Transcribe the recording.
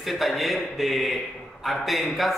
Este taller de arte en casa.